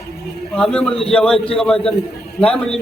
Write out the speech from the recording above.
आम्ही म्हणलं, जेवायचे का पाहिजे? नाही म्हणली.